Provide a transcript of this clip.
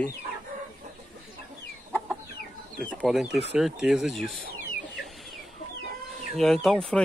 Vocês podem ter certeza disso. E aí tá um frango.